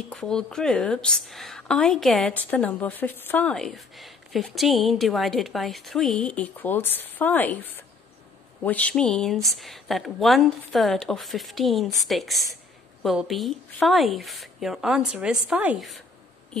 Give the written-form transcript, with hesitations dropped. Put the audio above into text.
Equal groups, I get the number 5. 15 divided by 3 equals 5, which means that 1/3 of 15 sticks will be 5. Your answer is 5.